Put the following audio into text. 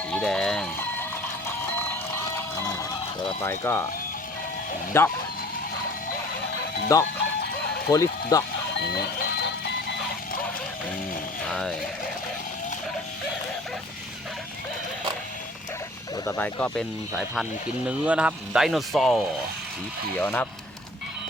สีแดง ตัวต่อไปก็ dog dog police dog อย่างนี้ ไป ตัวต่อไปก็เป็นสายพันธุ์กินเนื้อนะครับไดโนเสาร์สีเขียวนะครับ